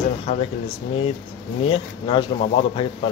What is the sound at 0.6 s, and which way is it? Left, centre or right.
Speech, left.